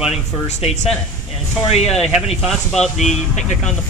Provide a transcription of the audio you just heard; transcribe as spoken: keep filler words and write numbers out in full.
Running for state senate. And Tori, uh, have any thoughts about the picnic on the